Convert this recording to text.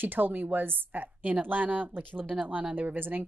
She told me was in Atlanta, like he lived in Atlanta and they were visiting.